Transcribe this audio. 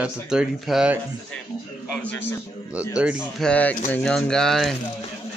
Got the 30 pack. The 30 pack, the young guy.